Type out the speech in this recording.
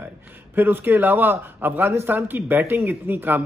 फिर उसके अलावा अफगानिस्तान की बैटिंग इतनी काम।